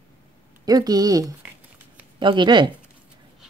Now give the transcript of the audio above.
여기를.